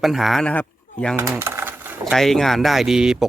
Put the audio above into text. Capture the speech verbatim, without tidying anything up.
ปัญหานะครับ ยัง ใช้งานได้ดีปก